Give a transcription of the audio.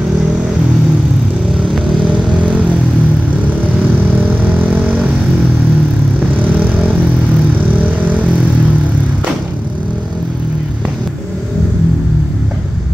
(no speech)